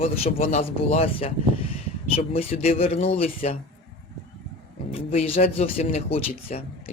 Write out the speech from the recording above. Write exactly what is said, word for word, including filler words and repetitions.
щоб вона збулася, щоб ми сюди вернулися. Виїжджати зовсім не хочеться.